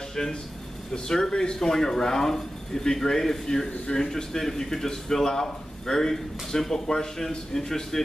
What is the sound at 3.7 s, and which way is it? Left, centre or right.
Speech, left.